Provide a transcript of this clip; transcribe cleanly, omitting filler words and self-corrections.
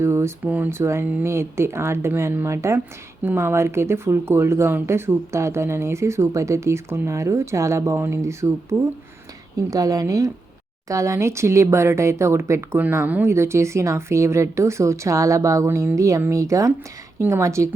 Spoons అన్నీ ఎత్తి ఆడడమే అనమాట. ఇంక మా వారికి అయితే ఫుల్ కోల్డ్గా ఉంటే సూప్ తాగుతాను అనేసి సూప్ అయితే తీసుకున్నారు. చాలా బాగుంది సూపు. ఇంకా అలానే చిల్లీ బరోటా అయితే ఒకటి పెట్టుకున్నాము. ఇది వచ్చేసి నా ఫేవరెట్. సో చాలా బాగుంది, యమ్మీగా. ఇంకా మా